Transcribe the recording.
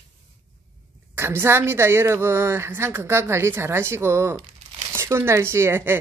감사합니다, 여러분. 항상 건강관리 잘 하시고 추운 날씨에.